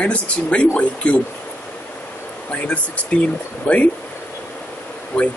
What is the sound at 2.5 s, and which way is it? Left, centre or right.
Speech, centre.